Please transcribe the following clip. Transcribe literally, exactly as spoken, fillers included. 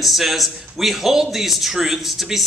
Says, we hold these truths to be